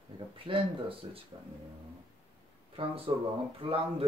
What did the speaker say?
그러니까 플랜더스 지방이에요. 프랑스어로 하면 플랑드.